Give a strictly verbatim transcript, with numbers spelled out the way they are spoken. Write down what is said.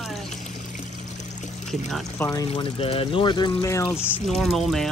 Could not find one of the northern males, normal males.